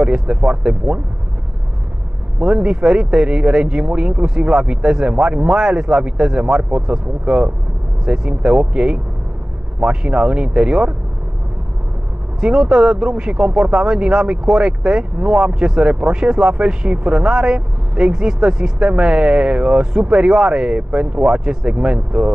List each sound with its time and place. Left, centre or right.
0.0 s speech: centre
2.3 s speech: centre
12.4 s speech: centre